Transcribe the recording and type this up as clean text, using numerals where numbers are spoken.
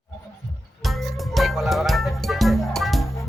এই কলা বাগানটা একটু দেখে আসি।